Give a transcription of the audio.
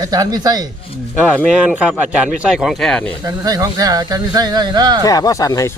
อาจารย์วิไส เออแม่นครับอาจารย์วิไสของแท้นี่ อาจารย์วิไสของแท้อาจารย์วิไสได้นะ แท้บ่สั่นให้